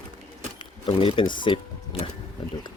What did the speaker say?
ตรงนี้เป็นซิปนะมาดูกัน